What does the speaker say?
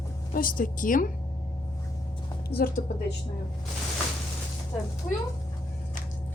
Ось такі. З ортопедичною стенкою.